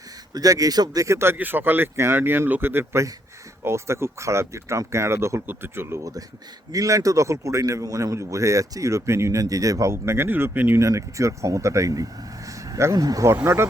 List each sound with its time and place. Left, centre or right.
0.3 s speech: right
1.0 s speech: right
6.7 s speech: right
9.9 s speech: right
10.8 s speech: right
12.5 s a sound: right
13.2 s speech: right